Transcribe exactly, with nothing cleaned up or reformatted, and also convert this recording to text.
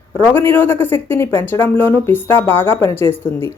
రోగనిరోధక శక్తిని పెంచడంలోనూ పిస్తా బాగా పనిచేస్తుంది.